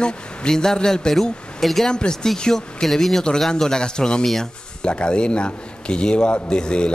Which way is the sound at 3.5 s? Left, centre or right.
Centre.